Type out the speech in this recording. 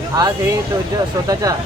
आज हे स्वतःच्या.